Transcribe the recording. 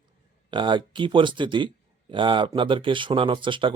কি পরিস্থিতি আপনাদেরকে শোনানোর চেষ্টা।